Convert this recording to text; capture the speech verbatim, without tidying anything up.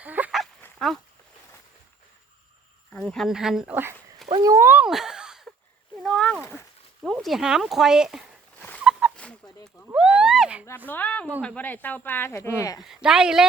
เอา หันหันหันโอ้ยโอ้ยยุง พี่น้อง ยุงสิหามข่อย รับรองบ่ค่อยบ่ได้เต่าปลาแท้ ได้แล้